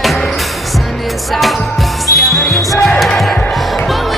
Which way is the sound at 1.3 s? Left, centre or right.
Centre.